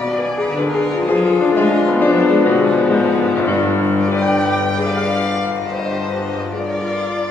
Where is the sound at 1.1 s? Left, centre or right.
Left.